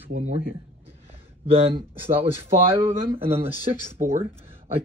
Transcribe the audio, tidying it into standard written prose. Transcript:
One more here. Then, so that was 5 of them. And then the sixth board, I